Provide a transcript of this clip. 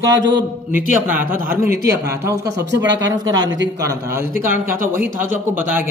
जो नीति अपनाया था, धार्मिक नीति अपनाया था, उसका सबसे बड़ा कारण उसका राजनीतिक कारण था। राजनीतिक कारण क्या था? वही था जो आपको बताया गया।